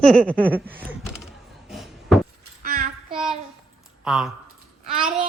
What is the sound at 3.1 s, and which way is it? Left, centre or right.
Child singing, centre.